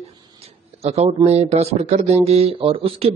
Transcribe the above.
Account में transfer कर देंगे और उसके।